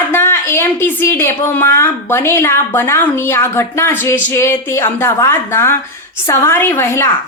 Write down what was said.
A M T C ડેપોમાં બનેલા બનાવની આ ઘટના જે છે તે અમદાવાદના સવારે વહેલા.